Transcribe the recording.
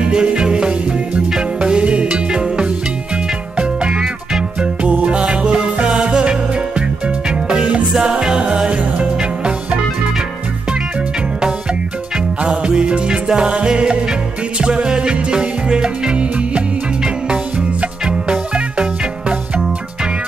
Day. Oh, our Father in Zion, how great is thy name, it's worthy to be praised.